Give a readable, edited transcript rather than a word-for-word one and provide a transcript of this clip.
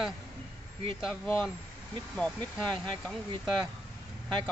Guitar von, mic 1, mic 2, hai cổng guitar, hai cổng.